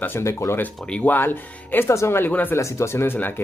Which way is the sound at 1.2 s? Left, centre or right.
Left.